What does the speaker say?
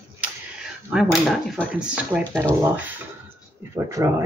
I wonder if I can scrape that all off before it dries.